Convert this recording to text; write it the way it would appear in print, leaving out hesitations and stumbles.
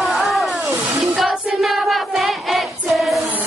You've got to know about vectors.